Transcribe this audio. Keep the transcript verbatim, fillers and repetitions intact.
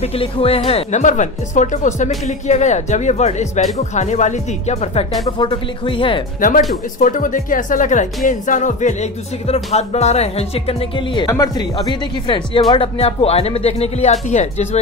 Click हुए हैं। Number one, इस फोटो को उस समय क्लिक किया गया जब ये बर्ड इस बेरी को खाने वाली थी। क्या परफेक्ट टाइम पर फोटो क्लिक हुई है। नंबर टू, इस फोटो को देख के ऐसा लग रहा है कि ये इंसान और व्हेल एक दूसरे की तरफ हाथ बढ़ा रहे हैं हैंडशेक करने के लिए। नंबर थ्री, अब ये देखिए फ्रेंड्स, ये बर्ड अपने आप को आईने में देखने के लिए आती है, जिस वजह